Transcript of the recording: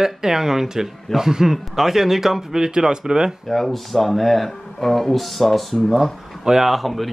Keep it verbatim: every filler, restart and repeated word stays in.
En gang til. Ja. Ok, ny kamp. Hvilke lag spiller vi? Jeg er Osane uh, Osasuna. Og jeg er Hamburg.